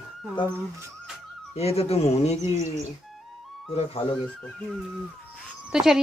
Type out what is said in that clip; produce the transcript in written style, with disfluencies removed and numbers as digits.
तब ये तो तुम होनी कि पूरा खा लोगे इसको। तो चलिए।